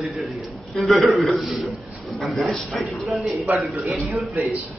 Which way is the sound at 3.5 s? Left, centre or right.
Right.